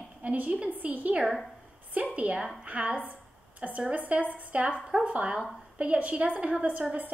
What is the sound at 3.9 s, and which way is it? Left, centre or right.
A woman's voice, right.